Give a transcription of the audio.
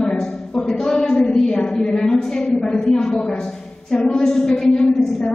Horas, porque todas las del día y de la noche le parecían pocas. Si alguno de sus pequeños necesitaba.